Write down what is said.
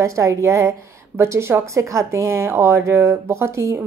Best idea है, बच्चे शौक़ से खाते हैं और बहुत ही।